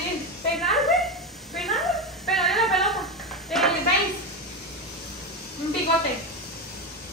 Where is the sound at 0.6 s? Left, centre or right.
Centre.